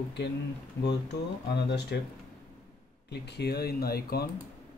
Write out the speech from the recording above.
You can go to another step. Click here in the icon.